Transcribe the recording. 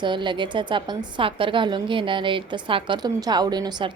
लगेचच आपण साखर घालून घेणार आहे. तर साखर तुमच्या आवडीनुसार.